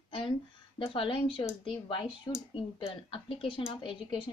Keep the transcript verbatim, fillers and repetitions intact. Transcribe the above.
And the following shows the why should in turn application of education.